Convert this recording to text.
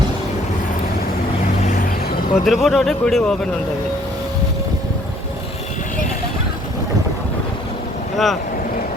పొద్దునపూట ఒకటి గుడి ఓపెన్ ఉంటుంది.